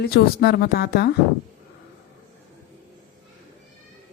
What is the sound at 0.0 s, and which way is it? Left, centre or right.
Speech, left.